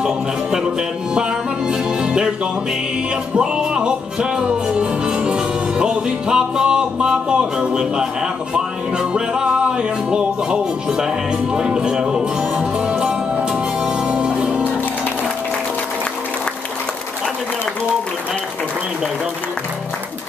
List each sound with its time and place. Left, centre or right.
0.0 s music: centre
1.7 s music: centre
3.3 s music: centre